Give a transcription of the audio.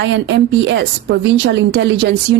MPS, Provincial Intelligence